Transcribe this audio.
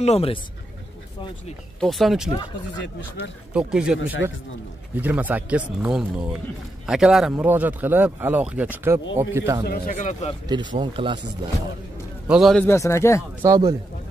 Nomeringiz? 93lik. 93lik. 971 971 28 00. Akalarim, murojaat qilib, aloqaga chiqib olib ketamiz. Telefon qilasizlar. Bozoringiz bersin, aka. Sog' bo'ling.